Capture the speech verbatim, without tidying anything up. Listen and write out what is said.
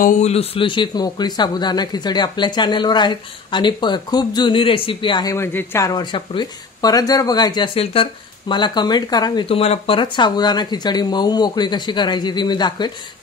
मऊ लुसलुशीत मोकळी साबुदाणा खिचडी आपल्या चॅनलवर आहेत आणि प- खूप जुनी रेसिपी आहे, म्हणजे चार वर्षापूर्वी. परत जर बघायची असेल तर मला कमेंट करा, मी तुम्हाला परत साबुदाणा खिचडी मऊ मोकळी कशी करायची ती मी दाखवेल.